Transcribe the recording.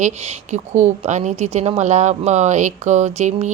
की खूप. आणि तिथे ना मला एक जे मी.